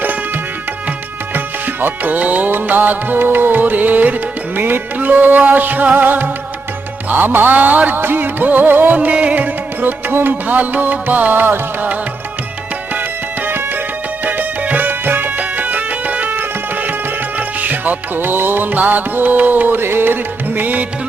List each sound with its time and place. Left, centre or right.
1.3 s music: right
12.9 s music: right